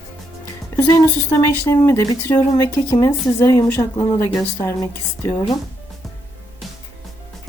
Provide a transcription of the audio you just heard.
Üzerine süsleme işlemimi de bitiriyorum ve kekimin sizlere yumuşaklığını da göstermek istiyorum.